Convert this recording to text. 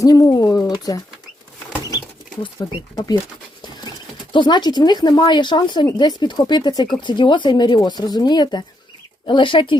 Зніму оце. Господи, папір. То значить, в них немає шансу десь підхопити цей кокцидіоз, еймеріоз, розумієте? Лише ті.